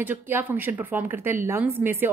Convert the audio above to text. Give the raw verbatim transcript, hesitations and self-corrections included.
जो क्या function perform करता है, लंग्स में से।